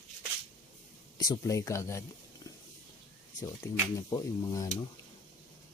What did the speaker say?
Supply kaagad. So tingnan niyo po yung mga ano.